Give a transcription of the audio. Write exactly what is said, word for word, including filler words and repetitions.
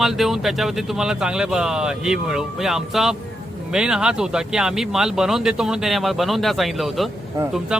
माल देऊन त्याच्यावरती तुम्हाला चांगले ब- हे मिळू. म्हणजे आमचा मेन हाच होता की आम्ही माल बनवून देतो म्हणून त्यांनी आम्हाला बनवून द्या सांगितलं होतं. तुमचा.